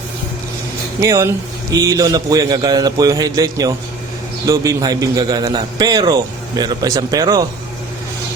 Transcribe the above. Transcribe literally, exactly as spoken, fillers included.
Ngayon, iilaw na po yan, gagana na po yung headlight nyo. Low beam, high beam, gagana na. Pero, meron pa isang pero.